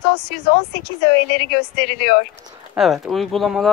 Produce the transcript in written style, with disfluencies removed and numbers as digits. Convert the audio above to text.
TOS 118 öğeleri gösteriliyor. Evet, uygulamalar.